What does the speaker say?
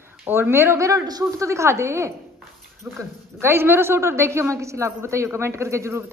और मेरो सूट तो दिखा दे, रुक गाइस, मेरो सूट और देखियो मैं किसी लागू, बताइयो कमेंट करके जरूर।